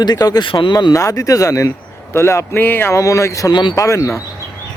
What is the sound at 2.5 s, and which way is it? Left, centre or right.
Speech, left.